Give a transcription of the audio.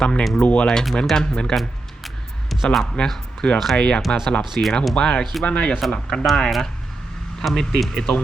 ตำแหน่งรูอะไรเหมือนกันเหมือนกัน สลับนะเผื่อใครอยากมาสลับสีนะ ผมว่าคิดว่าน่าจะสลับกันได้นะ ถ้าไม่ติดไอ้ตรง